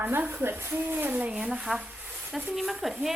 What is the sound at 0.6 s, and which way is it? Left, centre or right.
Speech, right.